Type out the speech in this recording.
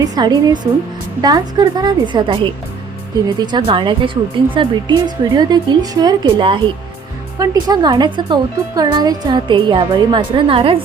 साडी नेसून डान्स करताना दिसत आहे. तिने तिच्या गाण्याच्या शूटिंगचा BTS video देखील शेअर केला आहे. पण तिच्या गाण्याचं कौतुक करणारे चाहते यावेळी मात्र नाराज.